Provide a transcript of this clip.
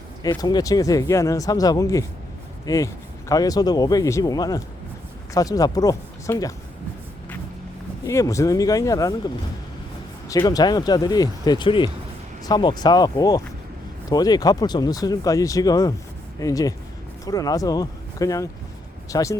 통계청에서 얘기하는 3, 4분기 가계소득 525만원 4.4% 성장. 이게 무슨 의미가 있냐라는 겁니다. 지금 자영업자들이 대출이 3억, 4억, 5억 도저히 갚을 수 없는 수준까지 지금 이제 불어나서 그냥 자신.